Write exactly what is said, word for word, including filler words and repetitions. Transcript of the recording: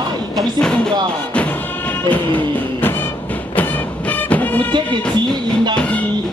Ikaba isigura eh, ubutegetsi inganji.